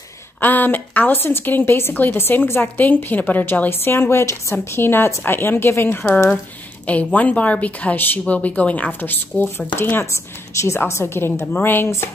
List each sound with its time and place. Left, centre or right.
0.4 s a woman's voice: left
6.9 s a woman's voice: left